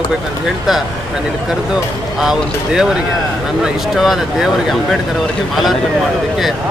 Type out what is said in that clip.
ಹೋಗ್ಬೇಕಂತ ಹೇಳ್ತಾ ನಾನು ಇಲ್ಲಿ ಕರೆದು ಆ ಒಂದು ದೇವರಿಗೆ, ನನ್ನ ಇಷ್ಟವಾದ ದೇವರಿಗೆ, ಅಂಬೇಡ್ಕರ್ ಅವರಿಗೆ ಮಾಲಾರ್ಪಣೆ ಮಾಡೋದಕ್ಕೆ.